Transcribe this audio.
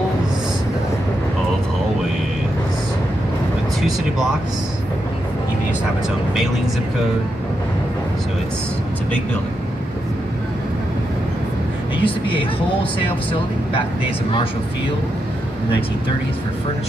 Of hallways with two city blocks. Even used to have its own mailing zip code, so it's a big building. It used to be a wholesale facility back in the days of Marshall Field in the 1930s for furniture.